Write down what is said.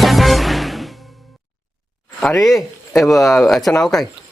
अरे याचं नाव काय?